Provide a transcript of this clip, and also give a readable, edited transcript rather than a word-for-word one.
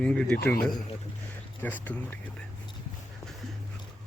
മീൻ കിട്ടിയിട്ടുണ്ട്. ജസ്റ്റ് ഒന്ന് പിടിക്കട്ടെ.